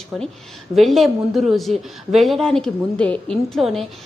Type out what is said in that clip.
వెళ్ళే ముందు రోజు, వెళ్ళడానికి ముందే ఇంట్లోనే.